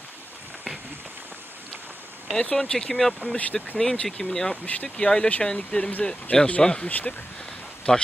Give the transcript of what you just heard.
En son çekim yapmıştık. Neyin çekimini yapmıştık? Yayla şenliklerimize çekimi yapmıştık.